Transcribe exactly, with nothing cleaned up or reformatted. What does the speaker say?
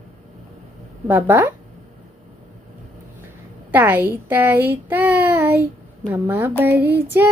বাবা, তাই তাই তাই মামা বাড়ি।